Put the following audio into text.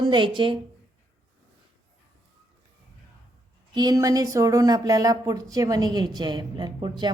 द्यायचे. 3 मणी सोडून आपल्याला पुढचे मणी घ्यायचे आहे. आपल्याला पुढच्या.